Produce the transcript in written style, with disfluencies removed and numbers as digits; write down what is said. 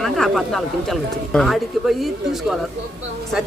ఆ 14 పింఛన్లు వచ్చినాయి. ఆడికి పోయి తీసుకోవాలి.